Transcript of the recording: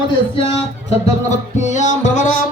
సద్ధర్మపత్నీయాం భ్రమరాం.